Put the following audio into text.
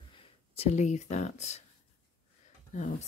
to leave that. Now I've